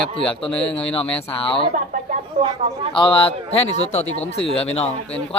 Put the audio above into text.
เผือกตัวนึงครับพี่น้องแม่สาว เอามาแพงที่สุดเท่าที่ผมซื้อครับพี่น้องเป็นควาย